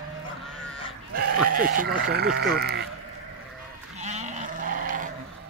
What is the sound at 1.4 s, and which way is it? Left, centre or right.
Sheep, right.